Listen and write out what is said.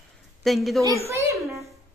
Dengede olur. Koyayım mı?